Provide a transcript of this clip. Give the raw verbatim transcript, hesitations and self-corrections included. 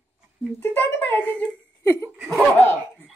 Si Daddy ba yan?